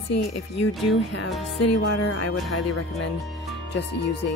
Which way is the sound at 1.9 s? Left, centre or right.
Left.